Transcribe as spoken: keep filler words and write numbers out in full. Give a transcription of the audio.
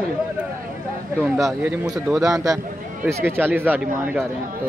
दोंदा। ये जी मुँह से दो दांत है और इसके चालीस हज़ार डिमांड कर रहे हैं। तो।